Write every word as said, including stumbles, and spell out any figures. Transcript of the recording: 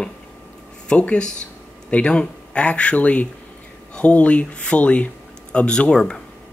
Focus. They don't actually wholly, fully absorb.